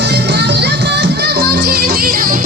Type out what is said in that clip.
বাংলা পাবদা মাছের।